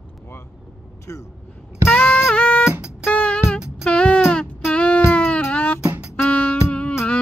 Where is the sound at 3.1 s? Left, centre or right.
Centre.